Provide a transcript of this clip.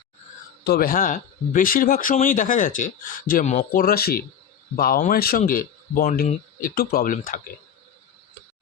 তবে হ্যাঁ, বেশিরভাগ সময়ই দেখা গেছে যে মকর রাশি বাবা মায়ের সঙ্গে বন্ডিং একটু প্রবলেম থাকে।